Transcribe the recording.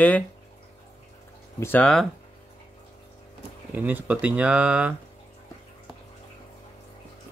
Bisa. Ini sepertinya.